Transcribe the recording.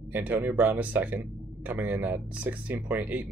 Antonio Brown is second, coming in at $16.8